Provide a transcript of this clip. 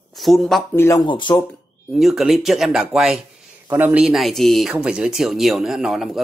Full box ni lông hộp xốp như clip trước em đã quay. Con âm ly này thì không phải giới thiệu nhiều nữa, nó là một.